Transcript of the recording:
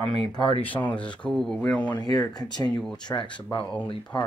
I mean, party songs is cool, but we don't want to hear continual tracks about only party.